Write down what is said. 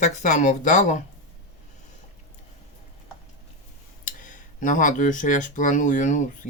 Так само вдало. Нагадую, що я ж планую, ну,